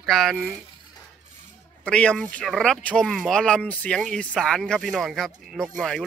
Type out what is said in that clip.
การ เตรียมรับชมหมอลำเสียงอีสานครับพี่น้องครับ นกน้อย